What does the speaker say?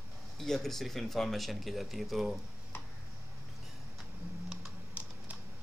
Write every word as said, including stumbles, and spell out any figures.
या फिर सिर्फ इंफॉर्मेशन की जाती है। तो।